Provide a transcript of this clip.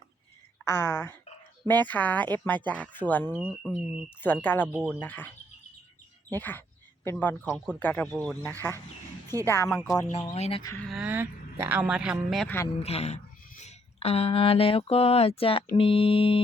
แม่ค้า F มาจากสวนการบูนนะคะ นี่ค่ะ เป็นบอลของคุณการบูนนะคะ ธิดามังกรน้อยนะคะ จะเอามาทำแม่พันธุ์ค่ะ แล้วก็จะมี